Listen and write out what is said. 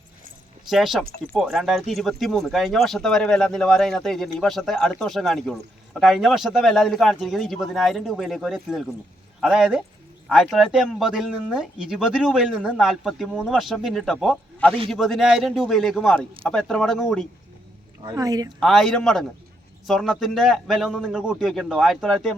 ശേഷം ഇപ്പോൾ 2023 കഴിഞ്ഞ വർഷത്തെ വരെ വില നിലവാരം അതിനകത്ത് എഴുതിയിട്ടുണ്ട്. ഈ വർഷത്തെ അടുത്ത വർഷം കാണിക്കുള്ളൂ. കഴിഞ്ഞ വർഷത്തെ വില അതിൽ കാണിച്ചിരിക്കുന്നത് 20,000 രൂപയിലേക്ക് വരെ എത്തി നിൽക്കുന്നു. അതായത് 1980-ൽ നിന്ന് 20 രൂപയിൽ നിന്ന് 43 വർഷം പിന്നിട്ടപ്പോൾ അത് 20,000 രൂപയിലേക്ക് മാറി. അപ്പോൾ എത്ര മടങ്ങ് കൂടി? 1000. 1000 മടങ്ങ്. സ്വർണത്തിന്റെ വില ഒന്ന് നിങ്ങൾ കൂട്ടി വെക്കണ്ടോ? 1980.